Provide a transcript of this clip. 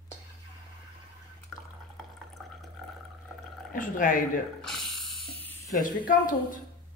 En zodra je de fles weer kantelt,